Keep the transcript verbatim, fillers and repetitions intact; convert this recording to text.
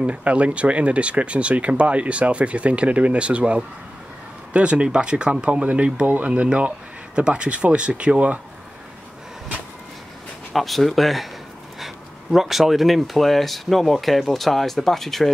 A link to it in the description so you can buy it yourself if you're thinking of doing this as well. There's a new battery clamp on with a new bolt and the nut. The battery's fully secure, absolutely rock solid and in place, no more cable ties. The battery tray